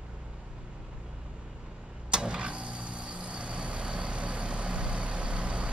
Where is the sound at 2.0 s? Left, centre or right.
Right.